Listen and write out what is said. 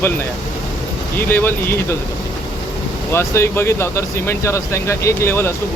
नाही आहे. ही लेवल ही इथंच. वास्तविक बघितलं तर सिमेंटच्या रस्त्यांका एक लेवल असू.